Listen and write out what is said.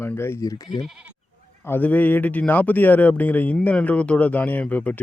இருக்குது. அதுவே ADT 46 அப்படிங்கிற இந்த நெல் ரகத்தோட தானிய அமைப்பை பற்றி.